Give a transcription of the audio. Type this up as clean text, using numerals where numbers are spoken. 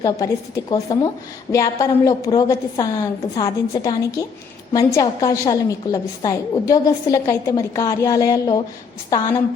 పరిస్థితి కోసము వ్యాపారంలో పురోగతి సాధించటానికి మంచి అవకాశాలు మీకు లభిస్తాయి. ఉద్యోగస్తులకైతే మరి కార్యాలయాల్లో స్థానం.